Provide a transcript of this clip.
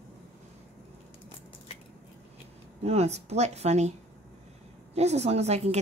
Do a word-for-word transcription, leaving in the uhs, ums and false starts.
Oh, it's split funny. Just as long as I can get